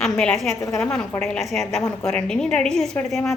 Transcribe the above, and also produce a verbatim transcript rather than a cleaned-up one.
అమ్మ ఇలా చేస్తుంది కదా, మనం కూడా ఇలా చేద్దాం అనుకోరండి. నేను రెడీ చేసి పెడితే మాత్రం.